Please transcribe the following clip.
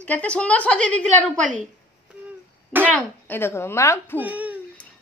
କେତେ ସୁନ୍ଦର ସଜେଇ ଦେଇଥିଲା ରୂପାଲି। ନାଉ, ଏଇ ଦେଖ ମା ଫୁ।